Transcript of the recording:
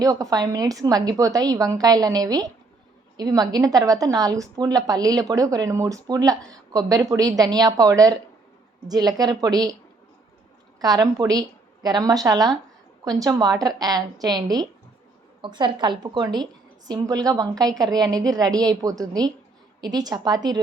ఒక 5 మినిట్స్కి మగ్గిపోతాయి ఈ వంకాయలు అనేవి. ఇవి మగ్గిన తర్వాత 4 స్పూన్ల పల్లీల పొడి, ఒక 2-3 స్పూన్ల కొబ్బరి పొడి, ధనియా పౌడర్, జీలకర్ర పొడి, కారం పొడి, గరం మసాలా, కొంచెం వాటర్ యాడ్ చేయండి. ఒకసారి కలుపుకోండి. సింపుల్గా వంకాయ కర్రీ అనేది రెడీ అయిపోతుంది. ఇది చపాతీ.